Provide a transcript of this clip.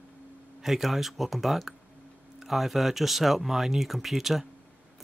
Hey guys, welcome back. I've just set up my new computer.